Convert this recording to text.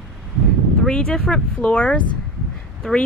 Three different floors, three